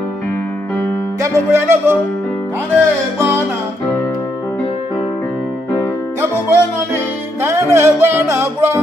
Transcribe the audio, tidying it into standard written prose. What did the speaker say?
Kɛ mɔ ko yɛ nɔ ko, kane egba naa. Kɛ mɔ ko ena nii, kane egba naa kwraa.